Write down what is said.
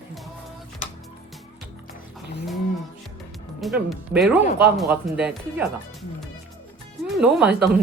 좀 메론 과인 것 같은데 특이하다. 너무 맛있다.